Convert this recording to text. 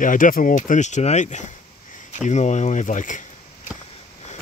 Yeah, I definitely won't finish tonight, even though I only have like